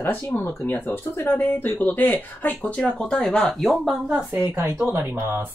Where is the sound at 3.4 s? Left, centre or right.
Centre.